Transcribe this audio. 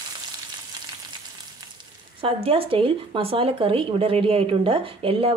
സദ്യ style മസാലക്കറി ഇവിടെ ready ആയിട്ടുണ്ട്. എല്ലാവരും.